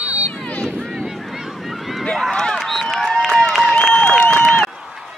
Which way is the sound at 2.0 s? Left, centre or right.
Centre.